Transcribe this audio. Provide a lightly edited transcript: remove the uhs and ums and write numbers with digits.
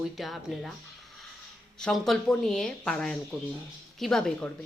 বইটা আপনারা সংকল্প নিয়ে পারায়ণ করুন। কিভাবে করবেন?